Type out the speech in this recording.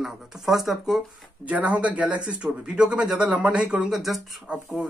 होगा। तो फर्स्ट आपको जाना होगा गैलेक्सी स्टोर पे। वीडियो को मैं ज्यादा लंबा नहीं करूंगा, जस्ट आपको।